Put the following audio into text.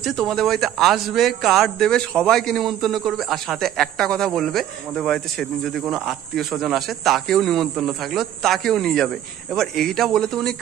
তোমাদের বাড়িতে আসবে, কার্ড দেবে, সবাইকে নিমন্ত্রণ করবে, আর সাথে একটা কথা বলবে, তোমাদের বাড়িতে সেদিন যদি কোনো আত্মীয় স্বজন আসে তাকেও নিমন্ত্রণ থাকলো, তাকেও নিয়ে যাবে। এবার এইটা বলে তো উনি